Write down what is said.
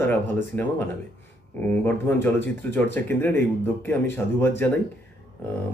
তারা ভালো সিনেমা বানাবে। বর্ধমান চলচ্চিত্র চর্চা কেন্দ্রের এই উদ্যোগকে আমি সাধুবাদ জানাই।